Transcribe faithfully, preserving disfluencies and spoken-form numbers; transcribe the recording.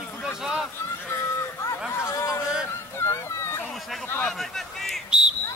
Uderza. Bramkarz gotowy. Mateusz, jego prawy.